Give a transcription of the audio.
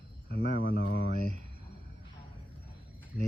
หันหน้ามาหน่อย